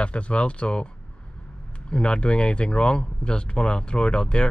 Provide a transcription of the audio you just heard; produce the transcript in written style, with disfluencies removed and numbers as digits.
Left as well, so you're not doing anything wrong. Just want to throw it out there.